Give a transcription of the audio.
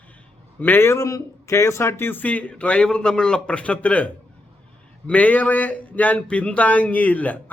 മേയറും KSRTC ഡ്രൈവറും തമ്മിലുള്ള പ്രശ്നത്തിൽ മേയറെ ഞാൻ പിന്താങ്ങിയില്ല.